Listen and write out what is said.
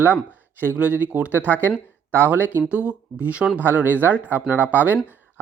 সেইগুলো যদি করতে থাকেন তাহলে কিন্তু ভীষণ ভালো রেজাল্ট আপনারা পাবেন।